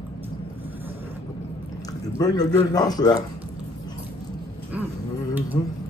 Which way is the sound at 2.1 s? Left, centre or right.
Centre.